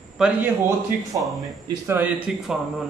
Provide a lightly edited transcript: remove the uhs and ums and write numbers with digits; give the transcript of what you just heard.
पर ये हो थिक फॉर्म में, इस तरह ये थिक फॉर्म में।